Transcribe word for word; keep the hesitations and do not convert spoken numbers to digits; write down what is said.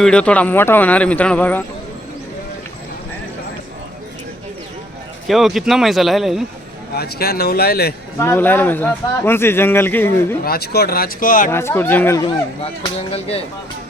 Video थोडा मोठा होणार आहे मित्रांनो, बघा. क्या हो, कितना म्हैसा लायला है? आज क्या नऊ लायले. नऊ लायला म्हैसा. कौन सी जंगल की? राजकोट, राजकोट. राजकोट जंगल के म्हैसा. राजकोट जंगल के.